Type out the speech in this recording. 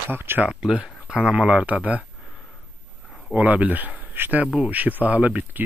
Ufak çaplı kanamalarda da olabilir. İşte bu şifalı bitki.